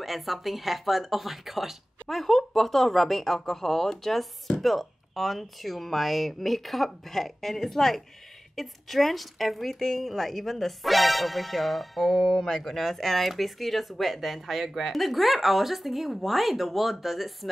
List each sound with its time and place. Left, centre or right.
0.0 s a woman's voice: centre